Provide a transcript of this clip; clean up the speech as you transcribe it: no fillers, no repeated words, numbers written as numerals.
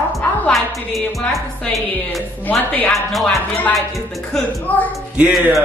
I liked it. What I can say is, one thing I know I did like is the cookie. Yeah.